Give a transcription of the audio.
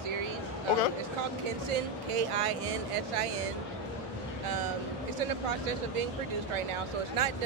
Series. Okay. It's called Kinsin, Kinsin. It's in the process of being produced right now, so it's not